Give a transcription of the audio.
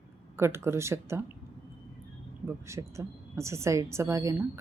Cut करू शकता. बघू शकता, असं साईडचा भाग आहे ना.